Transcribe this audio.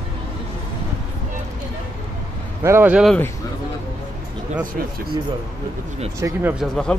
Merhaba Celal Bey. Merhabalar. Nasılsınız? İyiyiz abi. Çekim yapacağız bakalım.